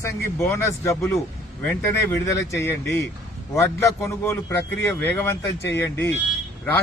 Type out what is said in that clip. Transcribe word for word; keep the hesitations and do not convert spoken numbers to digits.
యాసంగి బోనస్ డబ్బులు వెంటనే విడుదల చేయండి. వడ్ల కొనుగోలు ప్రక్రియ వేగవంతం చేయండి.